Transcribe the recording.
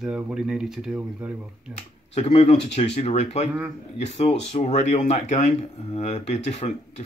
what he needed to deal with very well. Yeah. So moving on to Tuesday, the replay. Your thoughts already on that game? Be a different